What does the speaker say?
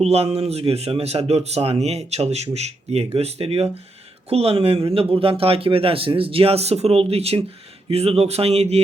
Kullandığınızı gösteriyor. Mesela 4 saniye çalışmış diye gösteriyor. Kullanım ömründe buradan takip edersiniz. Cihaz 0 olduğu için %97'ye.